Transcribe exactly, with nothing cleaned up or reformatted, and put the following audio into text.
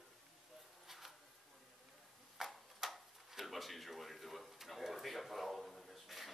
It's a much easier way to do it. You know, I think I put all of them in this one.